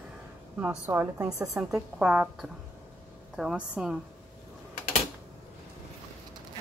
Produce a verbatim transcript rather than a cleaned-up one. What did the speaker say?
Nosso óleo tá em sessenta e quatro. Então, assim,